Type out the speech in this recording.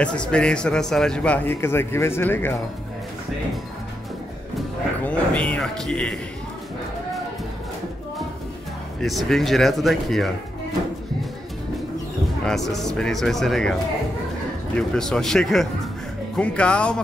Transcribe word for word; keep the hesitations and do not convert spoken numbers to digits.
Essa experiência na sala de barricas aqui vai ser legal. Com o vinho aqui. Esse vem direto daqui, ó. Nossa, essa experiência vai ser legal. E o pessoal chegando com calma.